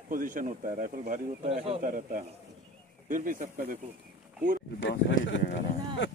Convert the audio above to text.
Position होता है, rifle भारी होता है, हिलता रहता है, फिर भी सबका देखो पूरा।